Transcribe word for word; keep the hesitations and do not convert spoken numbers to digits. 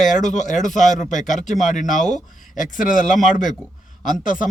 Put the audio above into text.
ಎರಡು ಎರಡು ಸಾವಿರ ರೂಪಾಯಿ ಖರ್ಚು ಮಾಡಿ ನಾವು ಎಕ್ಸ್ರೇದೆಲ್ಲ ಮಾಡಬೇಕು. ಅಂಥ.